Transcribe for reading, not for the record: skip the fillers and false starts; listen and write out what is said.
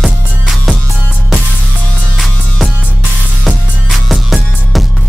(no speech)